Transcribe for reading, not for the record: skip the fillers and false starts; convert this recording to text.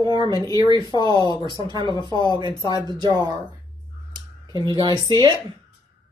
Form an eerie fog or some type of a fog inside the jar. Can you guys see it?